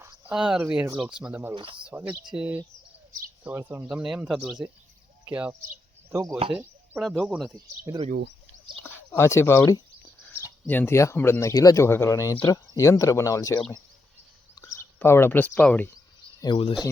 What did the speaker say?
R વીર બ્લોગ્સમાં તમારું સ્વાગત છે. સવાર સવાર તમને એમ થતું હશે કે આ ધોકો છે, પણ આ ધોકો નથી મિત્રો. જુઓ, આ છે પાવડી, જ્યાંથી આ હમણાં ખીલા ચોખા કરવાના યંત્ર બનાવેલ છે આપણે. પાવડા પ્લસ પાવડી એવું બધું.